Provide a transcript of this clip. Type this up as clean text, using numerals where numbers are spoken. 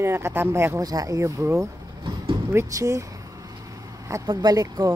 Nakatambay ako sa iyo, bro Richie. At pagbalik ko,